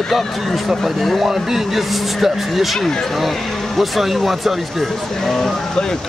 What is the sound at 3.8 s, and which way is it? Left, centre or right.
Speech, centre.